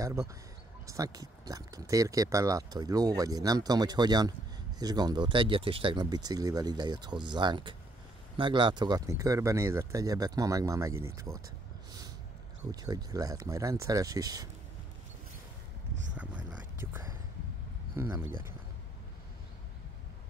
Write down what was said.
Aztán ki, nem tudom, térképen látta, hogy ló, vagy én nem tudom, hogy hogyan, és gondolt egyet, és tegnap biciklivel idejött hozzánk. Meglátogatni, körbenézett egyebek, ma meg már megint itt volt. Úgyhogy lehet majd rendszeres is. Aztán majd látjuk. Nem ügyetlen.